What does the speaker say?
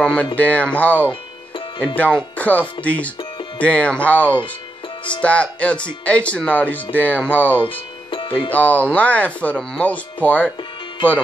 From a damn hoe. And don't cuff these damn hoes. Stop LTHing all these damn hoes. They all lying for the most part. For the